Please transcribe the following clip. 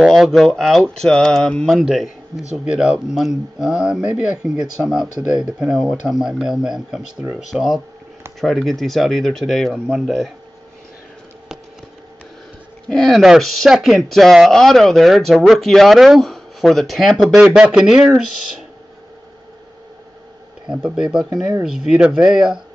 All go out Monday. These will get out Monday. Maybe I can get some out today, depending on what time my mailman comes through. So I'll try to get these out either today or Monday. And our second auto there, it's a rookie auto for the Tampa Bay Buccaneers. Tampa Bay Buccaneers, Vita Vea.